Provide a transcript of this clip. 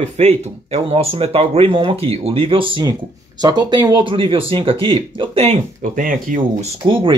Efeito é o nosso Metal Greymon aqui, o nível 5. Só que eu tenho outro nível 5 aqui? Eu tenho. Eu tenho aqui o Skull.